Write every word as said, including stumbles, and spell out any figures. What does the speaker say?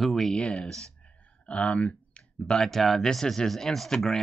Who he is. Um, but uh, this is his Instagram.